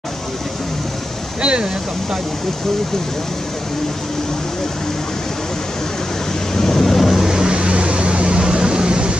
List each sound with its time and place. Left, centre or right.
1.4 s speech: right
6.5 s thunder: centre
7.1 s vehicle: centre
7.5 s vehicle: right